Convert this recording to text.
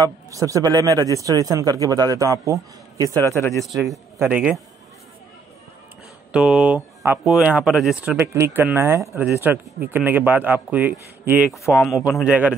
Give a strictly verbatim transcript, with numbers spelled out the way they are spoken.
अब सबसे पहले मैं रजिस्ट्रेशन करके बता देता हूँ आपको किस तरह से रजिस्टर करेंगे। तो आपको यहाँ पर रजिस्टर पे क्लिक करना है। रजिस्टर क्लिक करने के बाद आपको ये एक फॉर्म ओपन हो जाएगा।